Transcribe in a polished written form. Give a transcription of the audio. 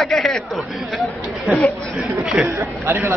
¿Qué es esto?